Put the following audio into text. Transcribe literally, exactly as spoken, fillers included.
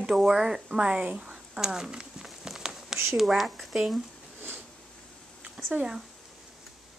Door, my um, shoe rack thing. So yeah.